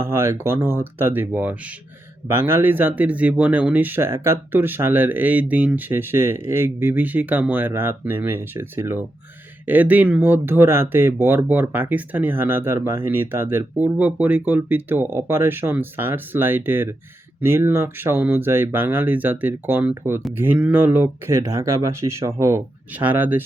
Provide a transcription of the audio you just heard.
হয় গণহত্যা দিবস। বাঙালি জাতির জীবনে 1971 সালের এই দিন শেষে এক বিভীষিকাময় রাত নেমে এসেছিল। এদিন মধ্যরাতে বর্বর পাকিস্তানি হানাদার বাহিনী তাদের পূর্ব পরিকল্পিত অপারেশন সার্চলাইটের নীলনকশা অনুযায়ী বাঙালি জাতির কণ্ঠ ঘৃণ্য লক্ষ্যে ঢাকাবাসী সহ সারা দেশে।